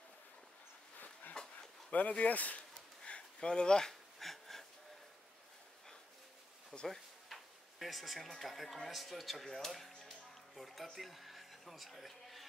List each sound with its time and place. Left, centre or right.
1.4 s dog: left
1.9 s speech: left
3.1 s a sound: left
4.2 s wheeze: centre
6.7 s speech: centre
7.8 s speech: centre